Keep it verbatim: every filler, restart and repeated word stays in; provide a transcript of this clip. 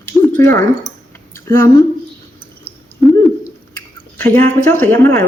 อืมสุดยอด ล้ำ อืม ขยากพระเจ้าขยากมาหลาย